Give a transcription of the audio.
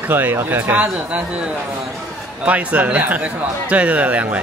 可以，OK。有叉子，但是不好意思。他们两个是吗？对对对，两位。